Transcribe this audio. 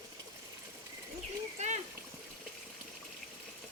Lihok ka.